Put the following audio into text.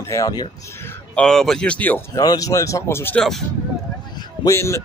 Downtown here. But here's the deal. I just wanted to talk about some stuff. When